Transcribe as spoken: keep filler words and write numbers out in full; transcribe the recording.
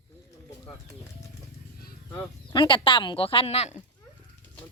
มันบ่คักนี่ เอ้า มันก็ต่ำกว่าขั้นนั้น มัน